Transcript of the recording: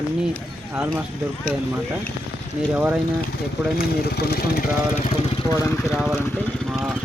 అన్నీ ఆల్మోస్ట్ దొరుకుతాయి అన్నమాట. మీరు ఎవరైనా ఎప్పుడైనా మీరు కొనుక్కోవడానికి రావాలంటే మా.